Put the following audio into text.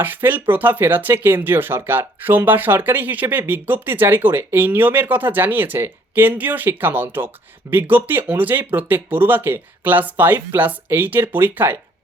Pass fail প্রথা ফেরাচ্ছে কেন্দ্রীয় সরকার। সোমবার সরকারি হিসেবে বিজ্ঞপ্তি জারি করে এই নিয়মের কথা জানিয়েছে কেন্দ্রীয় শিক্ষা মন্ত্রক। বিজ্ঞপ্তি অনুযায়ী প্রত্যেক পড়ুয়াকে ক্লাস 5, ক্লাস 8-এর পরীক্ষায়